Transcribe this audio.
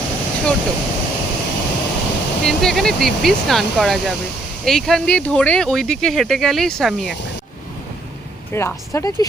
ছোট, কিন্তু এখানে দিব্যি স্নান করা যাবে। এইখান দিয়ে ধরে ওইদিকে হেঁটে গেলেই সামিয়াক। রাস্তাটা কি